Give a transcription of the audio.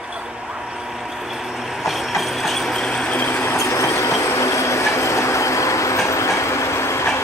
(no speech)